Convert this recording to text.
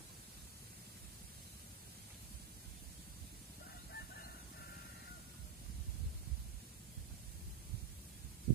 (no speech)